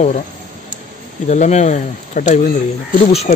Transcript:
வரும். இதெல்லாமே கட்டாகி விழுந்துருக்கு. புது புஷ்.